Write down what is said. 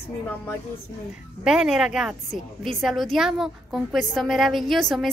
Me, mamma, kiss me. Bene ragazzi, vi salutiamo con questo meraviglioso messaggio.